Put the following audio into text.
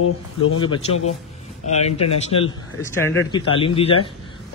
लोगों के बच्चों को इंटरनेशनल स्टैंडर्ड की तालीम दी जाए।